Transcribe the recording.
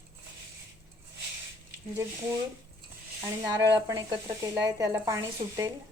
म्हणजे गूळ आणि नारळ आपण एकत्र केला आहे, त्याला पाणी सुटेल.